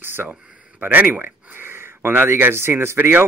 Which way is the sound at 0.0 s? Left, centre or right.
Right.